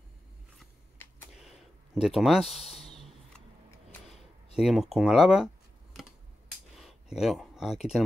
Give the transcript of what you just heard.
De Tomás. Seguimos con Alaba. Se cayó. Aquí tenemos.